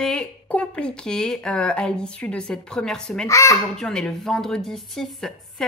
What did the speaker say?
Compliqué à l'issue de cette première semaine, aujourd'hui on est le vendredi 6 septembre.